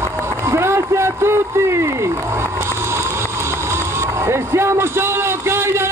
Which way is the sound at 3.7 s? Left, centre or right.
Right.